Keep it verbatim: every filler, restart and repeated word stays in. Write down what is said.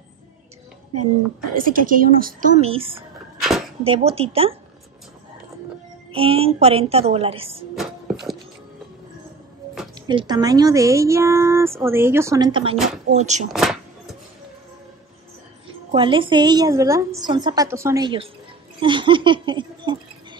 Ven, parece que aquí hay unos Tommy's de botita en cuarenta dólares. El tamaño de ellas o de ellos son en tamaño ocho. ¿Cuáles de ellas, verdad? Son zapatos, son ellos.